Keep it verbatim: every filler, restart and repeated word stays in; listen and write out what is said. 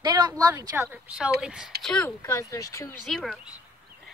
They don't love each other, so it's two, because there's two zeros.